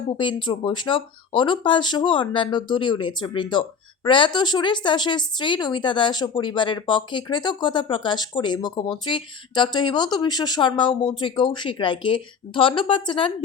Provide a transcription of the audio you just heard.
ভূপেন্দ্র বৈষ্ণব, অনুপ পাল সহ অন্যান্য দলীয় নেতৃবৃন্দ। প্রয়াত সুরেশ দাসের স্ত্রী নমিতা দাস ও পরিবারের পক্ষে কৃতজ্ঞতা প্রকাশ করে মুখ্যমন্ত্রী ডক্টর হিমন্ত বিশ্ব শর্মা ও মন্ত্রী কৌশিক রায়কে ধন্যবাদ জানান।